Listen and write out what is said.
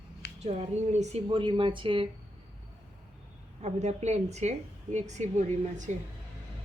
જો આ રીંગણી સિબોરીમાં છે, આ બધા પ્લેન છે, એક સિબોરીમાં છે.